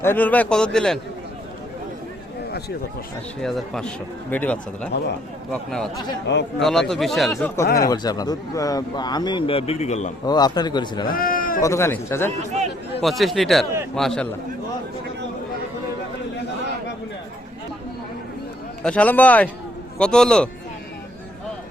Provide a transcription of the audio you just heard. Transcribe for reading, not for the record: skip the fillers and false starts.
এই নূর ভাই, কত দিলেন? 80,500। 80,500। বেটি বাচ্চা তো না? বকনা বাচ্চা। তলা তো বিশাল। দুধ কতখানি বলছে আপনাদের? দুধ আমি বিক্রি করলাম। ও, আপনারই করেছিলেন না? কতখানি চাচা? 25 লিটার, মাশাল্লাহ। সালাম ভাই, কত হলো?